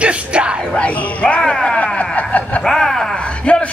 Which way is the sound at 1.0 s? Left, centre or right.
Centre.